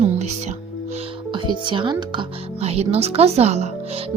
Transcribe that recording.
Офіціантка лагідно сказала.